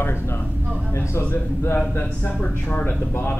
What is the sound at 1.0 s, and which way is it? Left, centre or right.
Speech, left.